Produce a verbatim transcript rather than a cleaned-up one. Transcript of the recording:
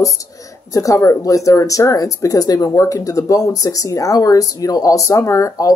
To cover with their insurance because they've been working to the bone sixteen hours, you know, all summer, all.